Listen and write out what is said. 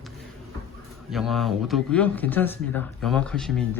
영하 5도고요. 괜찮습니다. 염화칼슘이 이제.